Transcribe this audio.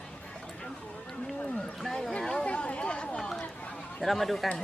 ได้แล้ว เดี๋ยวเรามาดูกัน